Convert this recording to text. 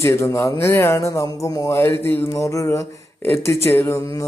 ചേരുന്നത്. അങ്ങനെയാണ് നമുക്ക് 3200 രൂപ എത്തിച്ചേരുന്നത്.